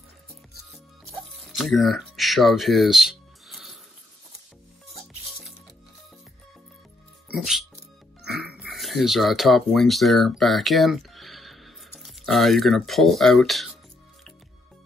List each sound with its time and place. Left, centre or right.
1.5 s speech: centre
7.3 s speech: centre